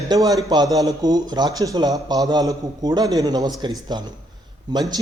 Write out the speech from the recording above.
చెడ్డవారి పాదాలకు, రాక్షసుల పాదాలకు కూడా నేను నమస్కరిస్తాను. మంచి.